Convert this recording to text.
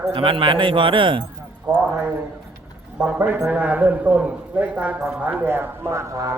มันมาได้พอเด้อ ขอให้ บังไฟข้างหน้าเริ่มต้นในการเข้าฐานแบบมาตรฐาน